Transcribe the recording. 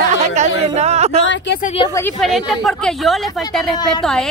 Casi no. No, es que ese día fue diferente porque yo le falté respeto a